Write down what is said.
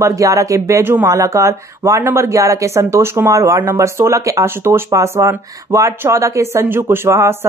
11 के Baiju Malakar, ward number 11 के Santosh Kumar, ward number 16 के आशुतोष पासवान, वार्ड 14 के संजू कुशवाहा,